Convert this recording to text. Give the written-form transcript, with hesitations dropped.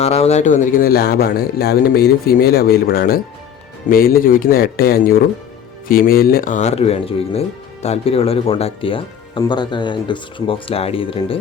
ആറാമതായിട്ട് വന്നിരിക്കുന്നത് ലാബാണ്. ലാബിന്റെ മെയിലും ഫീമെയിലും അവൈലബിൾ ആണ്. മെയിലിന് ചോദിക്കുന്ന 8,500-ഉം ഫീമെയിലിന് 6 രൂപയാണ് ചോദിക്കുന്നത്. താല്പര്യമുള്ളവർ കോൺടാക്ട് ചെയ്യുക. നമ്പറൊക്കെ ഞാൻ ഡിസ്ക്രിപ്ഷൻ ബോക്സിൽ ആഡ് ചെയ്തിട്ടുണ്ട്.